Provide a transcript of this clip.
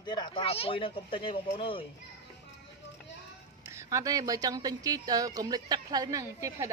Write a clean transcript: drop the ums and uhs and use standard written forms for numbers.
ទៀតអាកអាពុយហ្នឹងកុំទិញអីបងប្អូនអើយ។ អត់ទេបើចង់ទិញជីកុំលិចទឹកផ្លូវហ្នឹងជីផ្លូវ។